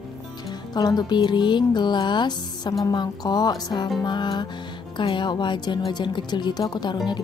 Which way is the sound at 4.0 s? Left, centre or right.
Left.